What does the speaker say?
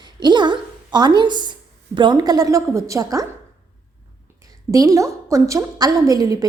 ఇలా onions brown కలర్లోకి వచ్చాక దీనిలో కొంచెం అల్లం వెల్లుల్లి పేస్ట్.